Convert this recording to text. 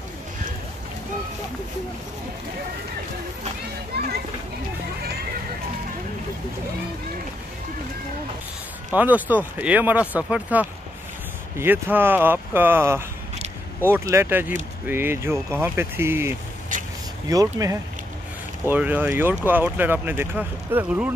हाँ दोस्तों, ये हमारा सफ़र था, ये था आपका आउटलेट है जी, ये जो कहाँ पे थी, यॉर्क में है। और यॉर्क का आउटलेट आपने देखा। गरूर।